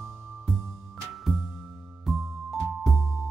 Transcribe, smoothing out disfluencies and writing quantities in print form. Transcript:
(no speech)